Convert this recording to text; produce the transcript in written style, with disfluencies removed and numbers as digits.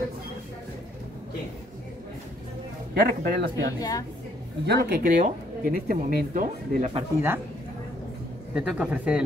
Ya recuperé los peones. Ya. Y yo lo que creo que en este momento de la partida te tengo que ofrecer el